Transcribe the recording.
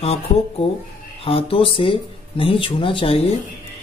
आँखों को हाथों से नहीं छूना चाहिए।